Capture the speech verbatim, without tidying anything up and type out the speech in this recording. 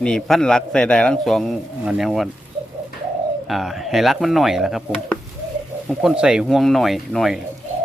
นี่พันหลักใส่ได้ลังสองอันอย่างว่า อ่าให้ลักมันหน่อยแหละครับผม บางคนใส่ห่วงหน่อยหน่อย